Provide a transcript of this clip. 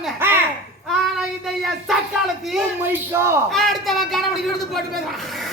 ஆனா இந்த என் சக்காலத்தி Oh my God. அடுத்தவன் கணவனுக்கு இழுத்து போட்டு பேசுறான்.